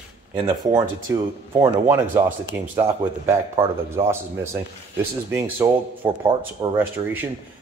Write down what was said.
In the 4 into 2, 4 into 1 exhaust that came stock with, the back part of the exhaust is missing. This is being sold for parts or restoration.